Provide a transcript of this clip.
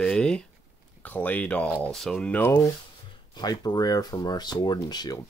A Claydol. So no hyper rare from our Sword and Shield.